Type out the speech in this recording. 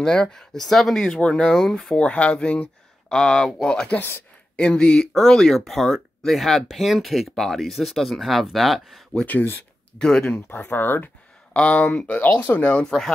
There. The 70s were known for having, well, I guess in the earlier part, they had pancake bodies. This doesn't have that, which is good and preferred. But also known for